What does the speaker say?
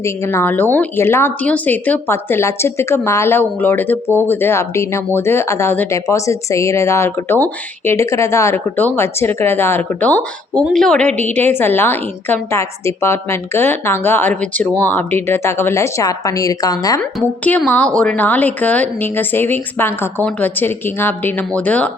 இருந்தீங்கனாலும் எல்லாத்தையும் சேர்த்து 10 லட்சத்துக்கு மேலே உங்களோடது போகுது அப்படின்னும் போது, அதாவது டெபாசிட் செய்கிறதா இருக்கட்டும், எடுக்கிறதா இருக்கட்டும், வச்சிருக்கிறதா இருக்கட்டும், உங்களோட டீட்டெயில்ஸ் எல்லாம் இன்கம் டேக்ஸ் டிபார்ட்மெண்ட்க்கு நாங்கள் அறிவிச்சிருவோம் அப்படின்ற தகவலை ஷேர் பண்ணியிருக்காங்க. முக்கியமாக ஒரு நாளைக்கு நீங்கள் savings bank account வச்சுருக்கீங்க அப்படின்னும் போது.